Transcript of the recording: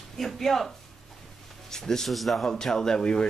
Yep. So this was the hotel that we were